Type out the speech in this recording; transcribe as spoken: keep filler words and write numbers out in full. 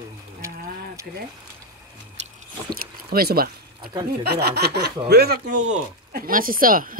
아, 그래? 가만 있어봐. 아까는 제대로 안 섞였어. 왜 자꾸 먹어? 맛있어.